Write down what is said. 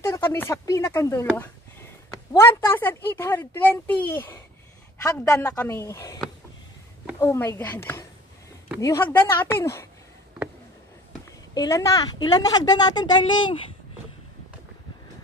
Dito na kami sa pinakandulo. 1,820 hagdan na kami. Oh my God. Yung hagdan natin. Ilan na? Ilan na hagdan natin, darling?